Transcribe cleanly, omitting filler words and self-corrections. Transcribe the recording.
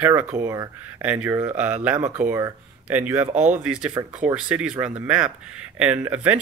Paracore and your Llamacore, and you have all of these different core cities around the map, and